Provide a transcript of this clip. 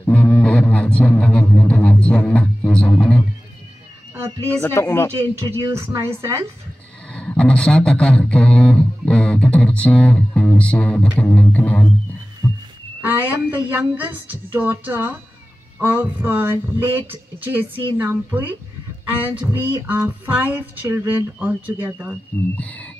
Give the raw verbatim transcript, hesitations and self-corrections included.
Min ngai thiam dangin min ngai thiam na ki zong ani. Uh, please let me to introduce myself. Amasa taka ke ke thurchi hang si bakin lang kanon. I am the youngest daughter of uh, late J C Nampui, and we are five children altogether.